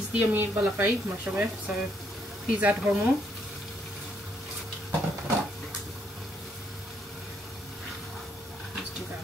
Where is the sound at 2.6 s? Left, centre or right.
Right.